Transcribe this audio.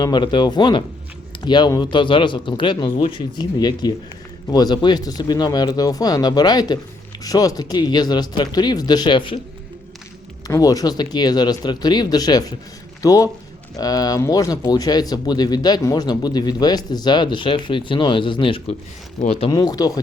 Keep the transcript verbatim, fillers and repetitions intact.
Номер телефона. Я вам то зараз конкретно озвучую ціни, які. Вот, запишіть собі номер телефона, набирайте, що з таке є зараз тракторів дешевше. Вот, що з таке є зараз тракторів дешевше, то е, можна, виходить, буде віддати, можна буде відвести за дешевшою ціною, за знижкою. Вот, тому хто.